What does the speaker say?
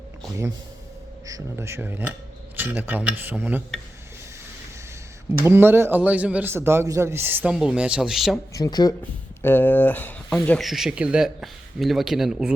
Koyayım. Şunu da şöyle içinde kalmış somunu. Bunları Allah izin verirse daha güzel bir sistem bulmaya çalışacağım. Çünkü ancak şu şekilde Milwaukee'nin uzun